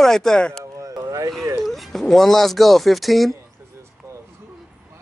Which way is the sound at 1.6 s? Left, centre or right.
Centre.